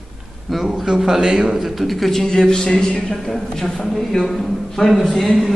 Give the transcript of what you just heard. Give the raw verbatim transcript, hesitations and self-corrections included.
O que eu falei, eu, tudo que eu tinha a dizer para vocês, eu já, tá, já falei. Eu sou inocente.